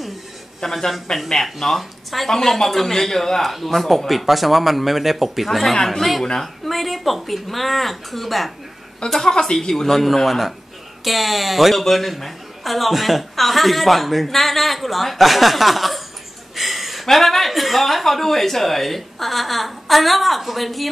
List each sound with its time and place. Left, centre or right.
0.6 s a man's voice: centre
9.3 s speech: centre
9.8 s a woman's voice: centre